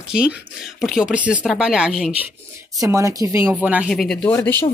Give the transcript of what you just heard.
Aqui, porque eu preciso trabalhar, gente. Semana que vem eu vou na revendedora. Deixa eu